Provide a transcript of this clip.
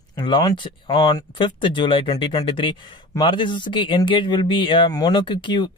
Launch on 5th July 2023. Maruti Suzuki Engage will be a monocoque